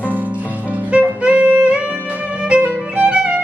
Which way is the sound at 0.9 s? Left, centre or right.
Right.